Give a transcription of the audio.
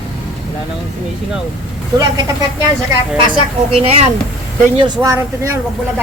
Wala nang sumisingaw. Ito lang katapat niyan, sa pasak, okay na yan. 10 years warranty na yan, wag mo lang.